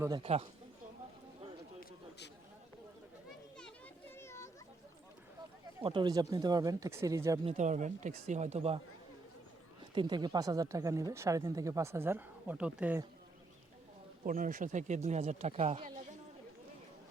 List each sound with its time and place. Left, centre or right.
0.0 s speech: centre
1.8 s a sound: left
4.1 s children playing: centre
5.8 s speech: centre
7.5 s speech: right
9.9 s speech: centre
14.3 s speech: right